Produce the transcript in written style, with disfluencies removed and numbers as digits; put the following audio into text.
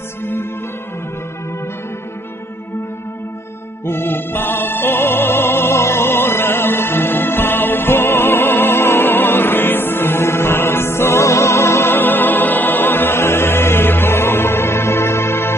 Упав орел, упав Борис, упав соловейко.